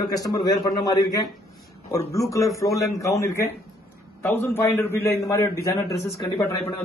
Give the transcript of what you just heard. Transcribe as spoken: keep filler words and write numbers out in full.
Customer வேர் பண்ண மாதிரி இருக்கேன். ஒரு blue colour floor length gown இருக்கேன். Thousand five hundred ருபீல இந்த மாதிரி ஒரு டிசைனர் ட்ரெஸ்ஸஸ் கண்டிப்பா ட்ரை பண்ணுங்க.